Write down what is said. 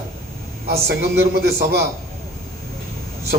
आज संगमनेरमध्ये सभा.